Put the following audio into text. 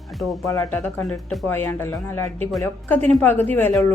ടോപ്പുകളാട്ടോ. അതൊക്കെ കണ്ടിട്ട് പോയാണ്ടല്ലോ നല്ല അടിപൊളി. ഒക്കത്തിനും പകുതി വില ഉള്ളൂ.